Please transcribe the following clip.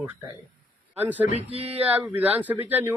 गोष्ट आहे. विधानसभेची या विधानसभेच्या निवडणुकीत.